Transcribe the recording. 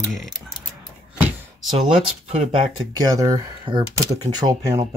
Gate. So let's put it back together, or put the control panel back.